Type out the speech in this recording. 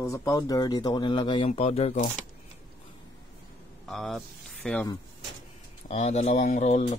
So, sa powder, dito ko nilagay yung powder ko at film. Dalawang roll.